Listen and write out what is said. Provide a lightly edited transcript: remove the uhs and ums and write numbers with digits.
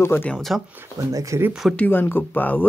कति आउँछ भन्दाखेरि 41 को पावर।